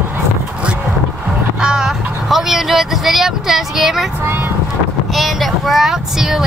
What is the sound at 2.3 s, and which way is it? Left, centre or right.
Speech, centre.